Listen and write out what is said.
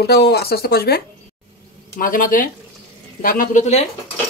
ঝোলটাও আস্তে আস্তে কষবে। মাঝে মাঝে ঢাকনা তুলে তুলে।